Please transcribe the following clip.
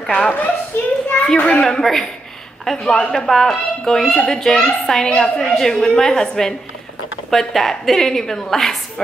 Workout. If you remember, I vlogged about going to the gym, signing up to the gym with my husband, but that didn't even last for